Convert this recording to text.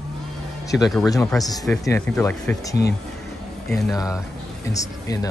See, like original price is 15. I think they're like 15 in